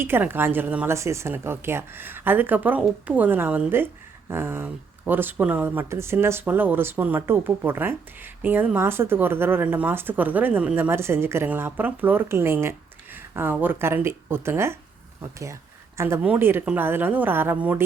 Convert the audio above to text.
சீக்கிரம் காஞ்சிரும் இந்த மழை சீசனுக்கு. ஓகே, அதுக்கப்புறம் உப்பு வந்து நான் வந்து ஒரு ஸ்பூன் மட்டும், சின்ன ஸ்பூனில் ஒரு ஸ்பூன் மட்டும் உப்பு போடுறேன். நீங்கள் வந்து மாதத்துக்கு ஒரு தடவை, 2 மாதத்துக்கு ஒரு தடவை இந்த மாதிரி செஞ்சுக்கிறீங்களா. அப்புறம் ஃப்ளோர் கிளீனிங்கு ஒரு கரண்டி ஊற்றுங்க. ஓகே, அந்த மூடி இருக்கும்ல, அதில் வந்து ஒரு அரை மூடி.